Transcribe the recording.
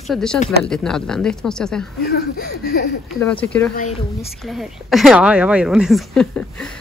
Så det känns väldigt nödvändigt måste jag säga. Eller vad tycker du? Jag var ironisk, eller hur? Ja, jag var ironisk.